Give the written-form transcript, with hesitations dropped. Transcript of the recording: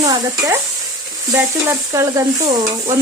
ಆಗುತ್ತೆ. ಬ್ಯಾಚುಲರ್ಸ್ಗಳಿಗಂತೂ.